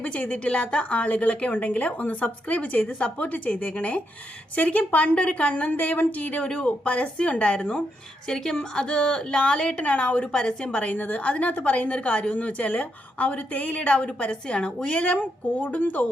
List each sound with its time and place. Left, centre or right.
0.0 s a woman's voice: left